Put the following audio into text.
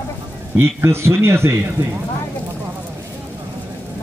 1-0 से।